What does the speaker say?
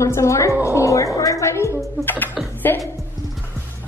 Want some more? Can you work for it, buddy? Sit.